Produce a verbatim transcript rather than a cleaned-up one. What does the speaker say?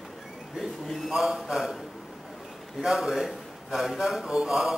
Which needs further study. Regardless, the result of our